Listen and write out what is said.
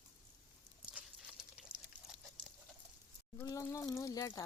ഉള്ളൊന്നും ഒന്നുമില്ല കേട്ടോ.